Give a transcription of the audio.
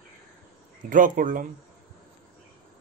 Draw করলাম।